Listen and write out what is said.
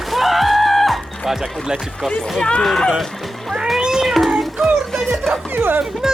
Patrz, jak odleci w kosmos. O kurde. Kurde, nie trafiłem!